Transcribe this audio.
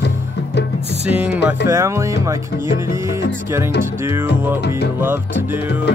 Seeing my family, my community, it's getting to do what we love to do.